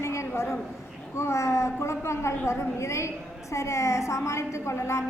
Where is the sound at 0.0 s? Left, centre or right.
Left.